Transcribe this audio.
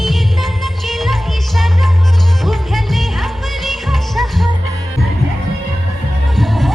येताना केला इशारा, उभ्या देहावरी हा शहारा.